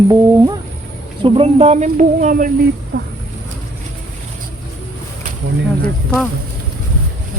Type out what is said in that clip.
Bunga. Sobrang daming bunga, maliliit pa. Kunin natin Sabi pa.